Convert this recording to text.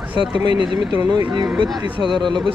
7 महिन्याची मित्रांनो, ही 32,000ला.